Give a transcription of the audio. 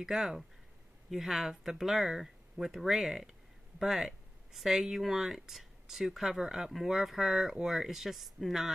You go. You have the blur with red, but say you want to cover up more of her, or it's just not.